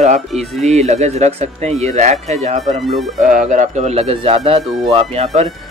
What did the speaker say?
आप easily luggage रख सकते हैं। ये रैक है जहाँ पर हम लोग अगर आपके पास लगेज ज़्यादा है तो वो आप यहाँ पर